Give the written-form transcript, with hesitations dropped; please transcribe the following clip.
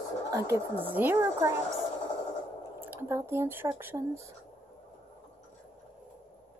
I give zero craps about the instructions.